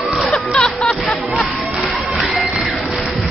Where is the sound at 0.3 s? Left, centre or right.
Centre.